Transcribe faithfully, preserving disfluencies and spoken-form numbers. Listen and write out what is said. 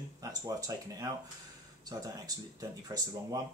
That's why I've taken it out, so I don't accidentally press the wrong one.